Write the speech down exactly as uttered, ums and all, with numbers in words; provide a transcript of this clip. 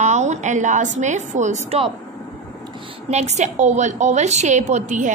And last में full stop. Next है Oval. Oval shape होती है।